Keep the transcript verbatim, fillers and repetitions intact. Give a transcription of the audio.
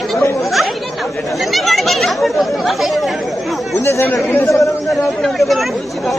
ముందే.